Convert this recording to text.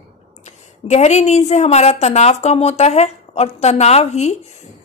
गहरी नींद से हमारा तनाव कम होता है और तनाव ही